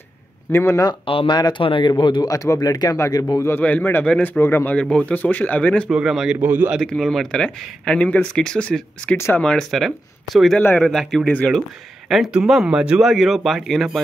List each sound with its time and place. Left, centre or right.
0.5 s speech: left
0.8 s speech: left
2.2 s speech: left
3.6 s speech: left
4.7 s speech: centre
5.9 s speech: centre
6.4 s speech: right
6.8 s speech: centre
9.1 s speech: left
9.4 s speech: centre
9.7 s speech: centre